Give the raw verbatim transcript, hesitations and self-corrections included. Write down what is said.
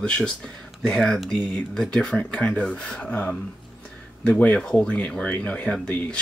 It's just they had the the different kind of um, the way of holding it where, you know, he had the